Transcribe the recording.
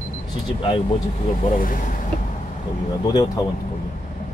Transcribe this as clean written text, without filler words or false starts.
시집, 아, 이거 뭐지? 그걸 뭐라 그러지? 거기가 로데오 타운 거기.